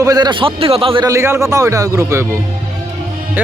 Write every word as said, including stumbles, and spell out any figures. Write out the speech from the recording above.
যেটা সত্যি কথা, যেটা লিগাল কথা, ওইটা গ্রুপে হইব।